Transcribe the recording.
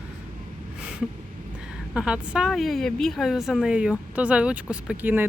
Гацає, я бігаю за нею, то за ручку спокійно.